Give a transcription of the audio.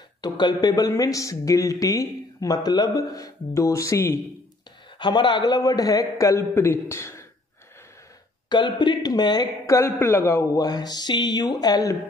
तो culpable means guilty, मतलब दोषी। हमारा अगला वर्ड है कल्प्रिट। कल्प्रिट में कल्प लगा हुआ है, CULPRIT।